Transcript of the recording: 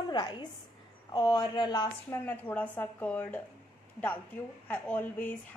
Rice और last में मैं थोड़ा सा कर्ड डालती हूँ। I always.